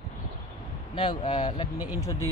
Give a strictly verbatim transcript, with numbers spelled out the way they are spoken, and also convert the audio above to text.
Now uh, let me introduce.